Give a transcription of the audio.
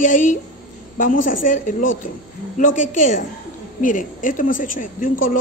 Y ahí vamos a hacer el otro. Lo que queda, miren, esto hemos hecho de un color.